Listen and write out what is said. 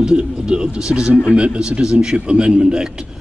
Of the Citizenship Amendment Act.